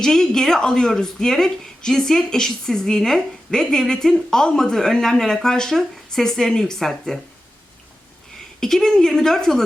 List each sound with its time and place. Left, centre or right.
0.0 s speech: centre
8.6 s speech: centre